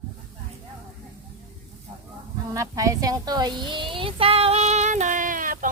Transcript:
Nang nap phai seng tôi i sao na.